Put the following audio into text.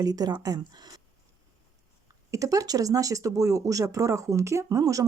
Літера М. І тепер через наші з тобою уже прорахунки ми можемо